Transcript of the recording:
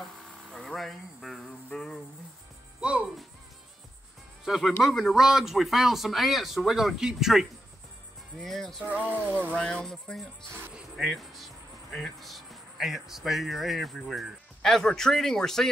Or the rain, boom, boom. Whoa! So as we're moving the rugs, we found some ants, so we're going to keep treating. The ants are all around the fence. Ants, ants, ants, they are everywhere. As we're treating, we're seeing